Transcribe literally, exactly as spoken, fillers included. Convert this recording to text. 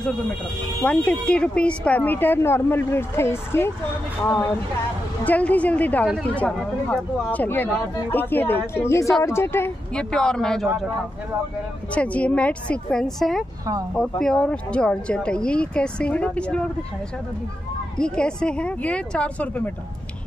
सौ रुपये metre. One fifty rupees per metre, normal width है इसकी। और जल्दी जल्दी डालती जाओ। चलो एक ये देखिए, ये जॉर्जेट है, ये प्योर में है जॉर्जेट। हाँ। अच्छा जी, ये मैट सीक्वेंस है। हाँ। और प्योर जॉर्जेट है। ये ये कैसे है? पिछली बार दिखाया शायद अभी। ये कैसे है? ये चार सौ रुपये मीटर।